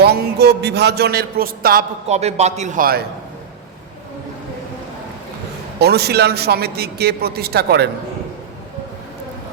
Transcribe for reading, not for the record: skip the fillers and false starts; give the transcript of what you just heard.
বঙ্গ বিভাজনের প্রস্তাব কবে বাতিল হয়? অনুশীলন সমিতি কে প্রতিষ্ঠা করেন?